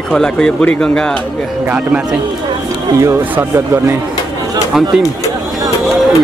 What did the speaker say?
खोलाको यो बुढीगङ्गा घाटमा चाहिँ यो सद्गत गर्ने अन्तिम।